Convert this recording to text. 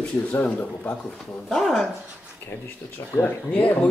Przyjeżdżają do chłopaków. Tak. Kiedyś to trzeba. Nie, bo